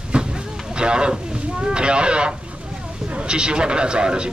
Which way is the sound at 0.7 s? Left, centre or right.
Right.